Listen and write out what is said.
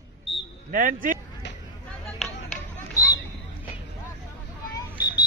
Nancy.